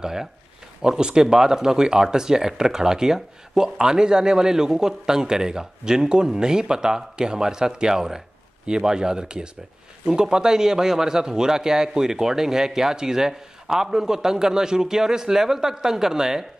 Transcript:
लगाया और उसके बाद अपना कोई आर्टिस्ट या एक्टर खड़ा किया। वो आने जाने वाले लोगों को तंग करेगा जिनको नहीं पता कि हमारे साथ क्या हो रहा है। ये बात याद रखिए, इसमें उनको पता ही नहीं है भाई हमारे साथ हो रहा क्या है, कोई रिकॉर्डिंग है, क्या चीज़ है। आपने उनको तंग करना शुरू किया और इस लेवल तक तंग करना है।